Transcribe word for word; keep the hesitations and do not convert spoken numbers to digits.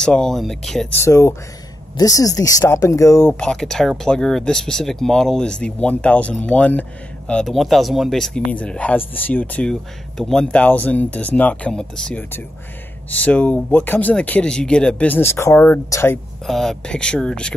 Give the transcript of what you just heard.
All in the kit. So this is the Stop and Go pocket tire plugger. This specific model is the one thousand one. Uh, the one thousand one basically means that it has the C O two. The one thousand does not come with the C O two. So what comes in the kit is you get a business card type uh, picture description.